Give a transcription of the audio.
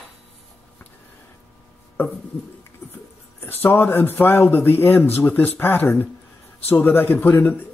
Sawed and filed the ends with this pattern so that I can put in